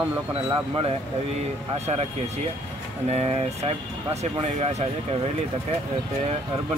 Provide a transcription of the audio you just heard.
લોકોને લાભ મળે એવી આશા રાખીએ છીએ અને સાહેબ પાસે પણ એવી આશા છે કે વહેલી તકે તે અર્બન.